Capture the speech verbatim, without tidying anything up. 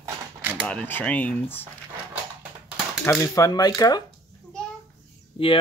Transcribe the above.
A lot of trains. Having fun, Micah? Yeah. Yeah.